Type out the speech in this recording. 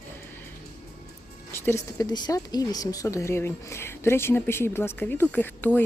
450 і 800 гривень. До речі, напишіть, будь ласка, відгуки, хто.